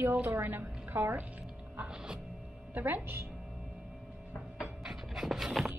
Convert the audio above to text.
Or in a car. The wrench.